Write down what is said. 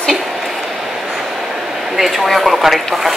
¿Sí? De hecho voy a colocar esto acá.